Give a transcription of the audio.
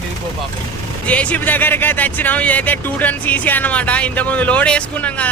JCB దగ్గరికి అయితే వచ్చినాం. ఇదైతే 2 టన్ సీసీ అన్నమాట. ఇంతకుముందు లోడ్ వేసుకున్నాం కదా.